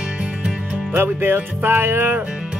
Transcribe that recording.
But we built a fire.